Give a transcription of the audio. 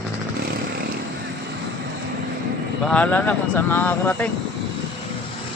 Bahala na kung saan makakarating.